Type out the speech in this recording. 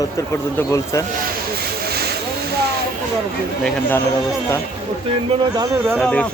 70 পর্যন্ত বলছে। দেখেন ধানের অবস্থা। চারিদিকে।